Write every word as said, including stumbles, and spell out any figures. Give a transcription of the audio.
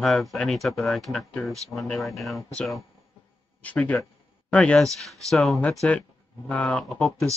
Have any type of that connectors on there right now, so should be good. All right, guys, so that's it. Uh, I hope this